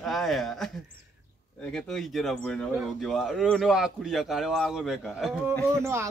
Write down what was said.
Aya. Reke tũhingĩra mwena ũyũ ũngĩ wa rĩu nĩ wa kuria karĩ wa gũtheka. Ũyũ nĩ wa.